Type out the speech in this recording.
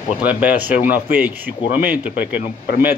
Potrebbe essere una fake sicuramente, perché non permette.